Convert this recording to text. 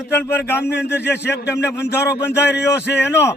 રતનપર ગામની અંદર જે ચેક ડેમને બંધારો બંધાઈ રહ્યો છે એનો.